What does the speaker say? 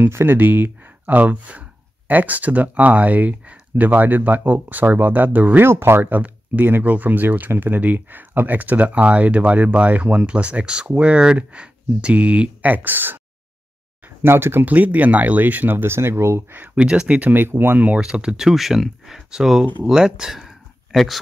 Infinity of x to the I divided by, oh, sorry about that, the real part of the integral from 0 to infinity of x to the I divided by 1 plus x squared dx. Now to complete the annihilation of this integral, we just need to make one more substitution. So let x